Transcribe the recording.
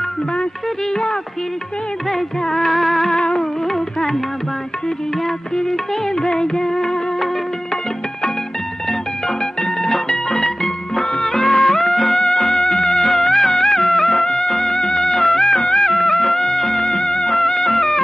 बांसुरिया फिर से बजाओ कान्हा बांसुरिया फिर से बजा।